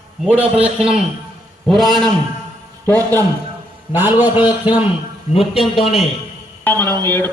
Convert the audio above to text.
మూడో ప్రదక్షిణం పురాణం స్తోత్రం, నాలుగో ప్రదక్షిణం నృత్యంతోని మనం 7.